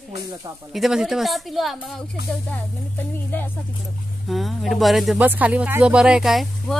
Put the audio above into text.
इथे बस, इथे बस. पिलो मग औषध देवता म्हणजे पण मी इलय असा तिकडं. हा, म्हणजे बरं, बस खाली बस. तुझं बरं आहे काय?